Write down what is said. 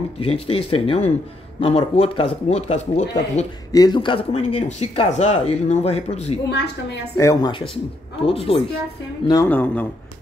Gente tem esse trem, né? Um namora com o outro, casa com o outro, casa com o outro, casa com o outro. E ele não casa com mais ninguém, não. Se casar, ele não vai reproduzir. O macho também é assim? É, o macho é assim. Todos dois. Que é a fêmea. Não, não, não.